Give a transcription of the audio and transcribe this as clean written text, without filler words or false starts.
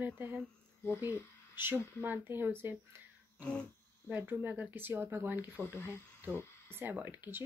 रहते हैं, वो भी शुभ मानते हैं उसे। तो बेडरूम में अगर किसी और भगवान की फ़ोटो है तो उसे अवॉइड कीजिए।